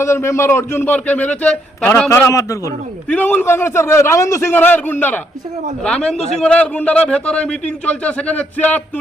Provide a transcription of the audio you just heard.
Member Arjun বরকে মেরেছে। কারা মারধর করলো? তৃণমূল কংগ্রেসের রামেন্দু সিংহ রায়ের গুন্ডারা। রামেন্দু সিংহ রায়ের গুন্ডারা ভেতরে মিটিং চলছে, সেখানে চেয়ার।